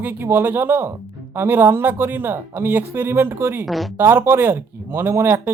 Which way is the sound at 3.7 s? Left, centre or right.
Centre.